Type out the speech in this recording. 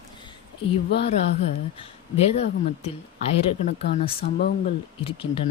இவ்வாறாக வேதாகமத்தில் ஆயிரக்கணக்கான சம்பவங்கள் இருக்கின்றன.